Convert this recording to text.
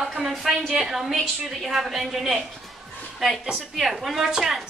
I'll come and find you and I'll make sure that you have it round your neck. Right, disappear. One more chance.